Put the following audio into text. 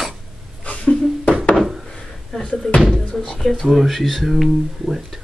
That's the thing she does when she gets wet. Oh, she's so wet.